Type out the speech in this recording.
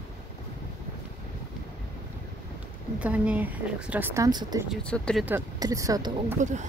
Здание электростанции 1930 года.